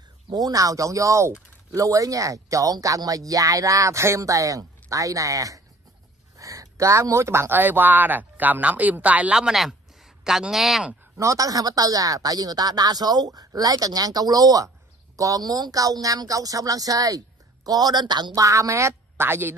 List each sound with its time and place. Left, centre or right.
0.3 s speech: right; by 10.9 s centre
11.1 s speech: right
18.4 s speech: right